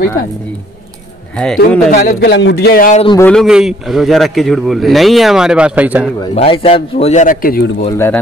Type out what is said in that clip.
हाँ जी है। तुम तो साले उसके लंगुटिया यार, तुम बोलोगे ही। रोजा रख के झूठ बोल रहे हैं। नहीं है हमारे पास पैसा। भाई साहब रोजा रख के झूठ बोल रहा है।